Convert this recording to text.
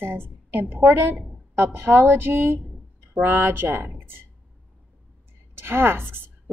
Says, important apology project. Tasks.